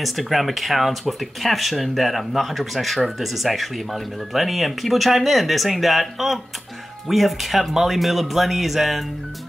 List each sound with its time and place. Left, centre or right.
0.0 s speech: centre